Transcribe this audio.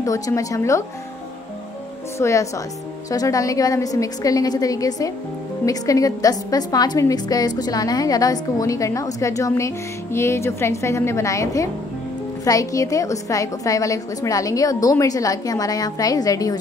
2 चम्मच हम लोग सोया सॉस डालने के बाद हम इसे मिक्स कर लेंगे अच्छे तरीके से। मिक्स करने के बाद 10-5 मिनट मिक्स कर इसको चलाना है, ज़्यादा इसको वो नहीं करना। उसके बाद जो हमने ये जो फ्रेंच फ्राइज हमने बनाए थे, फ्राई किए थे, उस फ्राई वाले को इसमें डालेंगे और 2 मिनट चला के हमारा यहाँ फ्राई रेडी हो।